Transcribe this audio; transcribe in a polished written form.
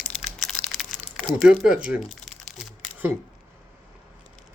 Фу, ти опять жим. Фу.